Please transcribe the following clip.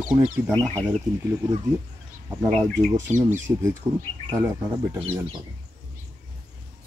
কোনো একটি দানা হাজারে 3 কিলো করে দিয়ে আপনারা জৈবর সঙ্গে মিশিয়ে ভেজ করুন, তাহলে আপনারা বেটার রেজাল্ট পাবেন।